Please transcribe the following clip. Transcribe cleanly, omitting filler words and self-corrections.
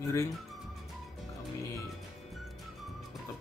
Miring kami.